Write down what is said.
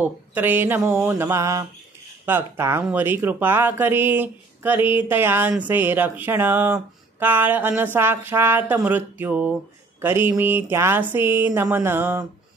गोप्त्रे नमो नमः. भक्तांवरी कृपा करी करी तयांचे रक्षण. काळ अन साक्षात मृत्यू करी मी त्यासी नमन.